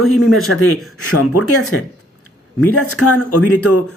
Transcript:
মিমের সাথে সম্পর্কে আছেন? মিরাজ খান অভিনীত।